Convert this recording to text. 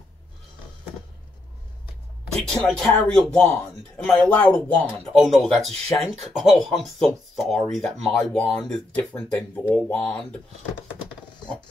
Can I carry a wand? Am I allowed a wand? Oh no, that's a shank? Oh, I'm so sorry that my wand is different than your wand.